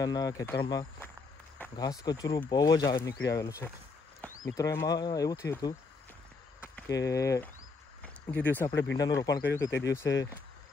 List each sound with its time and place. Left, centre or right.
0.0 s speech: centre
8.0 s a sound: centre
8.9 s speech: centre